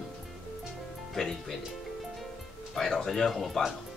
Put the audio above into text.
Pwede, pwede. Pakita ko sa inyo kung paano.